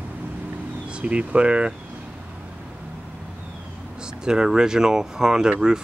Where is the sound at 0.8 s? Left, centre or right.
Right.